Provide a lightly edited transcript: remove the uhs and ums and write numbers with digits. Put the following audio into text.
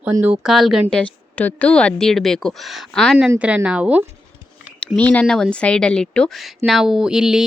ಒಂದು ಕಾಲು ಗಂಟೆ ಅಷ್ಟೊತ್ತು ಅದ್ದಿಡಬೇಕು. ಆ ನಂತರ ನಾವು ಮೀನನ್ನು ಒಂದು ಸೈಡಲ್ಲಿಟ್ಟು ನಾವು ಇಲ್ಲಿ.